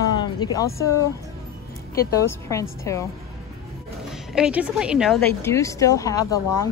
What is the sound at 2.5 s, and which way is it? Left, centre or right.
Speech, centre.